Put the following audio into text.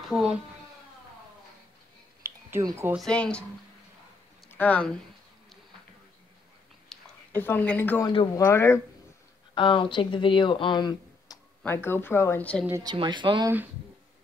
Pool, doing cool things. If I'm gonna go underwater, I'll take the video on my GoPro and send it to my phone.